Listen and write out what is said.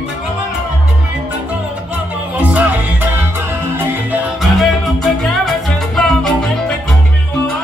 Bebé, no te quedes sentado, vente conmigo.